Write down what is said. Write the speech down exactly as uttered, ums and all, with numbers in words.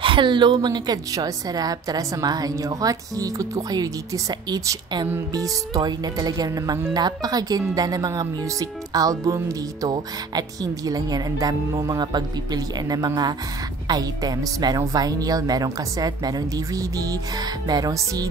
Hello mga ka-Diyosarap! Tara, samahan niyo ako at hikot ko kayo dito sa H M B store na talaga namang napakaganda ng mga music album dito. At hindi lang yan, ang dami mo mga pagpipilian ng mga items. Merong vinyl, merong cassette, merong D V D, merong C